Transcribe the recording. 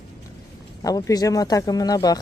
Ha bu pijama takımına bak.